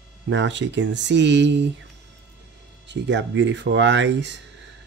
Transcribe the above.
Now she can see. She got beautiful eyes.